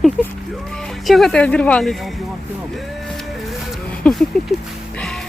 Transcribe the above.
Чого ти обірвалась?